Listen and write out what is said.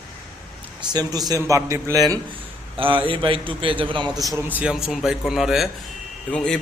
Same to same birthday plan. এই বাইকটিও পেয়ে যাবেন আমাদের শোরুম সিয়াম সুম বাইক কর্নারে। এবং এই